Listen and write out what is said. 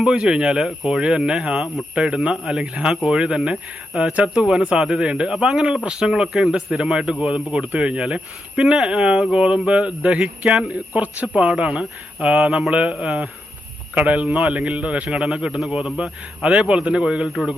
സംഭവിച്ചു കഴിഞ്ഞാൽ കോഴി തന്നെ ആ മുട്ടയിടുന്ന അല്ലെങ്കിൽ ആ കോഴി തന്നെ ചത്തുപോകാനും സാധ്യതയുണ്ട്. അപ്പോൾ അങ്ങനെയുള്ള പ്രശ്നങ്ങളൊക്കെ ഉണ്ട് സ്ഥിരമായിട്ട് ഗോതമ്പ് കൊടുത്തു കഴിഞ്ഞാൽ. പിന്നെ ഗോതമ്പ് ദഹിക്കാൻ കുറച്ച് പാടാണ്. നമ്മൾ കടയിൽ നിന്നോ അല്ലെങ്കിൽ റേഷൻ കടയിൽ നിന്നോ കിട്ടുന്ന ഗോതമ്പ് അതേപോലെ തന്നെ കോഴികളിട്ട്.